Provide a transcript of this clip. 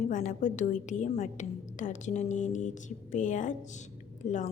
বানাবো দই দিয়ে মাটন। তার জন্য নিয়ে নিয়েছি পেঁয়াজ, লঙ্কা।